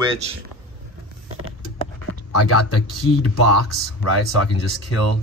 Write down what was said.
Which I got the keyed box, right? So I can just kill.